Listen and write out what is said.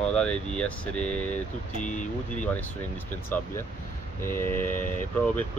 Modo tale di essere tutti utili ma nessuno indispensabile, e proprio per